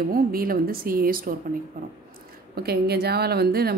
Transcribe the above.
பியில் வந்து CA store பண்ணிக்க போகிறோம். ஓகே, இங்கே ஜாவாவில் வந்து நம்ம